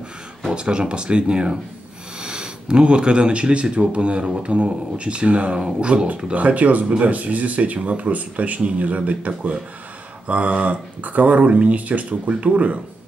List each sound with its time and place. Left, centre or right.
0.5 s speech: right
6.3 s speech: right